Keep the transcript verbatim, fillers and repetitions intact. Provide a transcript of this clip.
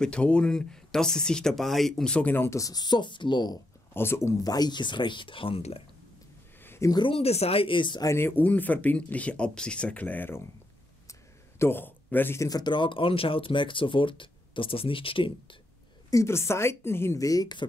Betonen, dass es sich dabei um sogenanntes Soft Law, also um weiches Recht, handle. Im Grunde sei es eine unverbindliche Absichtserklärung. Doch wer sich den Vertrag anschaut, merkt sofort, dass das nicht stimmt. Über Seiten hinweg.